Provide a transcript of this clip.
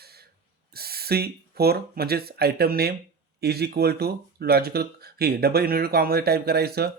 C4 म्हणजेच item name is equal to logical he double inverted कॉमामध्ये type करायचं.